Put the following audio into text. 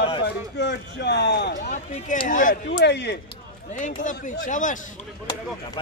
Good shot. क्या pick है यार। टू है ये। Playing the pitch, शाबाश।